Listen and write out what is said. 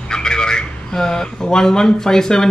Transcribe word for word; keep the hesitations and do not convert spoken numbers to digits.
Number പറയൂ. One one five seven.